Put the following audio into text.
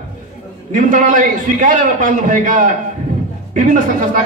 निमन्त्रणालाई स्वीकारेर पाल्नुभएका विभिन्न संघ संस्था।